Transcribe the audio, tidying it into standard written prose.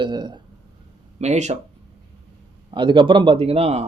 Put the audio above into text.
மேஷம். அதுக்கப்புறம் பார்த்தீங்கன்னா